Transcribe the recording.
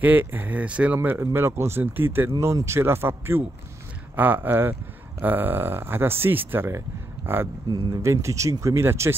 Che se me lo consentite non ce la fa più ad assistere a 25.000 cessi.